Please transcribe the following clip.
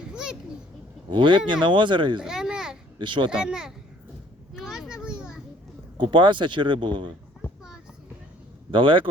В липні. В липні на озеро їздив? Тренер. І що там? Тренер. Можна було. Купався чи рибу ловив? Купався. Далеко?